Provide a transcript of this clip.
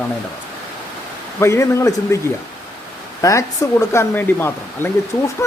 അതിന്റെ അവസ്ഥ. അപ്പോൾ ഇനി നിങ്ങൾ ചിന്തിക്കുക, ടാക്സ് കൊടുക്കാൻ വേണ്ടി മാത്രം അല്ലെങ്കിൽ ചൂഷണം.